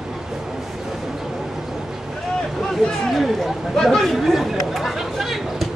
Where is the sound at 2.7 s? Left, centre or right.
Centre.